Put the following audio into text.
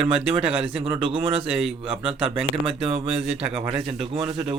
মাধ্যমে টাকা দিচ্ছেন, কোনো ডকুমেন্ট আছে? এই আপনার তার ব্যাংকের মাধ্যমে যে টাকা পাঠাইছেন, ডকুমেন্ট আছে?